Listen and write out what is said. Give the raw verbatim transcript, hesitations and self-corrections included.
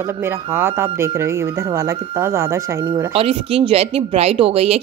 मतलब मेरा हाथ आप देख रहे हो ये इधर वाला कितना ज़्यादा शाइनिंग हो रहा है और स्किन जो है इतनी ब्राइट हो गई है।